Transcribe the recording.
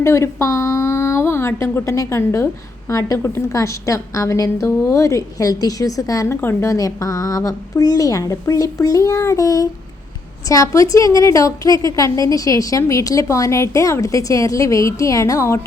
ഒരു പാവം ആട്ടിൻകുട്ടനെ കണ്ടു. ആട്ടിൻകുട്ടൻ കഷ്ടം, അവനെന്തോ ഒരു ഹെൽത്ത് ഇഷ്യൂസ് കാരണം കൊണ്ടുവന്നേ. പാവം പുള്ളിയാട്, പുള്ളി പുള്ളിയാടേ. ചാപ്പോച്ചി അങ്ങനെ ഡോക്ടറെയൊക്കെ കണ്ടതിന് ശേഷം വീട്ടിൽ പോകാനായിട്ട് അവിടുത്തെ ചെയറിൽ വെയിറ്റ് ചെയ്യാണ്. ഓട്ടോ.